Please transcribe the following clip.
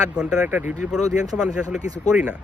8 ঘন্টার একটা ডিউটির পরে অধিকাংশ মানুষ আসলে কিছু করি না।